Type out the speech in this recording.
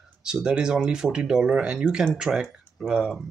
So that is only $40, and you can track.